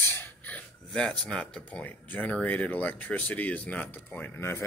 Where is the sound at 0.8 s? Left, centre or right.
Centre.